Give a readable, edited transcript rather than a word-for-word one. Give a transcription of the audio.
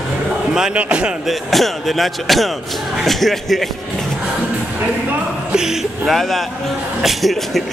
Mano de Nacho. Nada.